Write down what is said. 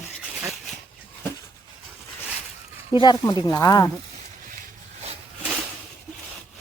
இதாக இருக்க மாட்டீங்களா?